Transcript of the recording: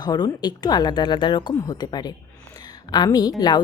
ধরন একটু আলাদা আলাদা রকম হতে পারে। আমি লাউ।